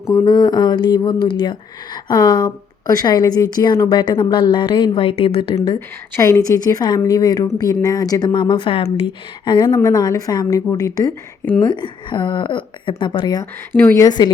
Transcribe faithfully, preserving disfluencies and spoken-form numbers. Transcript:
ലീവൊന്നുമില്ല. ശൈല ചേച്ചി, അനുബേട്ട, നമ്മളെല്ലാവരെയും ഇൻവൈറ്റ് ചെയ്തിട്ടുണ്ട്. ഷൈനി ചേച്ചി ഫാമിലി വരും, പിന്നെ അജിത് മാമ ഫാമിലി. അങ്ങനെ നമ്മൾ നാല് ഫാമിലി കൂടിയിട്ട് ഇന്ന് എന്താ പറയുക, ന്യൂ ഇയർ.